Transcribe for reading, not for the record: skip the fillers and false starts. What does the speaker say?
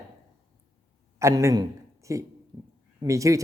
อันหนึ่งที่ มีชื่อ